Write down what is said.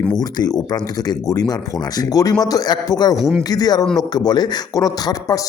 মুহূর্তেই ও প্রান্ত থেকে গরিমার ফোন আসে। গরিমা তো এক প্রকার হুমকি দিয়ে আরণ্যককে বলে, কোনো থার্ড পার্সন।